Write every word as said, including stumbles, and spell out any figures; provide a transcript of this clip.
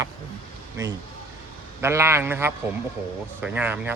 ผมนี่ ด้านล่างนะครับ ผมโอ้โหสวยงามนะครับ